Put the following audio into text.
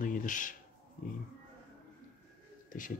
Gelir. Teşekkür.